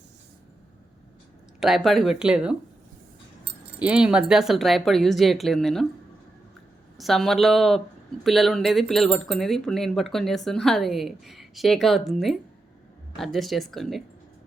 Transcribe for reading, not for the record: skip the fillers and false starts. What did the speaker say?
ట్రైపాడ్కి పెట్టలేదు. ఏం ఈ మధ్య అసలు ట్రైపాడ్ యూజ్ చేయట్లేదు నేను. సమ్మర్లో పిల్లలు ఉండేది, పిల్లలు పట్టుకునేది. ఇప్పుడు నేను పట్టుకొని చేస్తున్నా, అది షేక్ అవుతుంది, అడ్జస్ట్ చేసుకోండి.